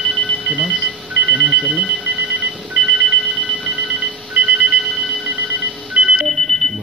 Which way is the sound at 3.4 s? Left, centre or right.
Right.